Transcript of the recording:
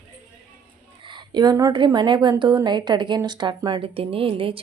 ಇವಾಗ ನೋಡ್ರಿ, ಮನೆಗೆ ಬಂದು ನೈಟ್ ಅಡುಗೆನೂ ಸ್ಟಾರ್ಟ್ ಮಾಡಿದ್ದೀನಿ. ಇಲ್ಲಿ.